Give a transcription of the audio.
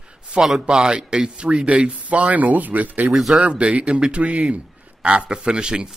followed by a 3-day finals with a reserve day in between. After finishing